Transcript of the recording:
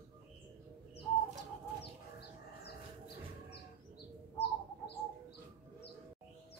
(no speech)